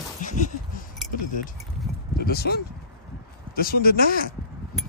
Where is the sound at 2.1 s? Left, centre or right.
Left.